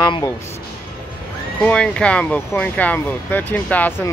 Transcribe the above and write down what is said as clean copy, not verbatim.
Combos. Coin combo, coin combo, 13,000.